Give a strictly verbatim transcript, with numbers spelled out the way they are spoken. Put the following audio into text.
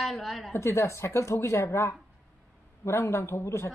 ꯅꯠꯇꯦꯗ, ꯁꯥꯏꯀꯜ ꯊꯧꯈꯤꯁꯦ ꯍꯥꯏꯕ꯭ꯔꯥ? ꯉꯔꯥꯡ ꯅꯨꯡꯗꯥꯡ ꯊꯧꯕꯗꯣ ꯁꯥꯏꯀꯜ꯫